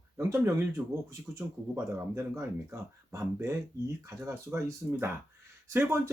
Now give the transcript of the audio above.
0.01 주고 99.99 받아가면 되는 거 아닙니까? 만배 이익 가져갈 수가 있습니다. 세 번째.